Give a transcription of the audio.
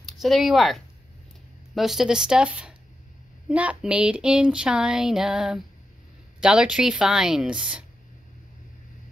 So there you are. Most of the stuff not made in China. Dollar Tree finds.